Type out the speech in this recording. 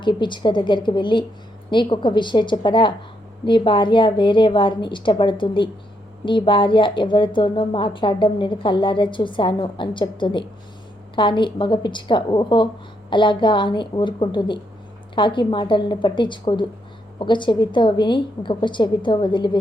పిచ్చుక దగ్గరికి వెళ్ళి, నీకొక విషయం చెప్పనా? నీ భార్య వేరే వారిని ఇష్టపడుతుంది. నీ భార్య ఎవరితోనో మాట్లాడడం నేను కళ్ళారా చూశాను అని చెప్తుంది. కానీ మగ పిచ్చుక ఓహో అలాగా అని ఊరుకుంటుంది. కాకి మాటలను పట్టించుకోదు. ఒక చెవితో విని ఇంకొక చెవితో వదిలివేస్తుంది.